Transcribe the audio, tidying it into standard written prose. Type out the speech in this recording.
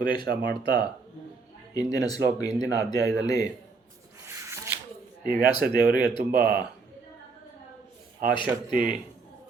ಉಪದೇಶ ಮಾಡ್ತಾ ಹಿಂದಿನ ಶ್ಲೋಕ, ಹಿಂದಿನ ಅಧ್ಯಾಯದಲ್ಲಿ ಈ ವ್ಯಾಸದೇವರಿಗೆ ತುಂಬ ಆಸಕ್ತಿ.